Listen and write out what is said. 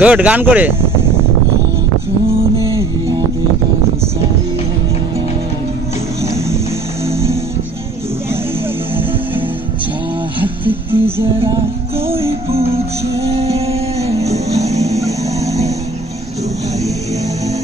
Good, গান করে। चाहत की जरा कोई पूछे।